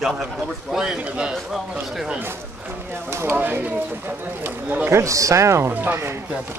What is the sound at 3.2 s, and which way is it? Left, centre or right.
Speech, right.